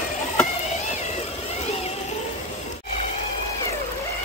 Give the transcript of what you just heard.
(no speech)